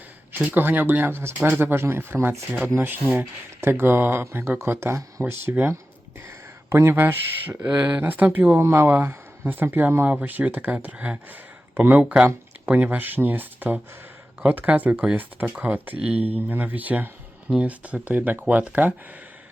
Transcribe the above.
Cześć kochani, ogólnie mam dla was bardzo ważną informację odnośnie tego mojego kota właściwie, ponieważ nastąpiła mała właściwie taka trochę pomyłka, ponieważ nie jest to kotka, tylko jest to kot i mianowicie nie jest to jednak łatka.